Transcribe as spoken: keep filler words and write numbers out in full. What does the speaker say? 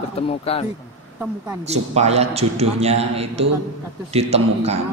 Ditemukan. Ditemukan nggih. Supaya jodohnya itu ditemukan.